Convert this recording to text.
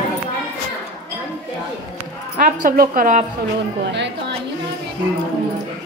आप सब लोग करो, आप सब लोगों को है।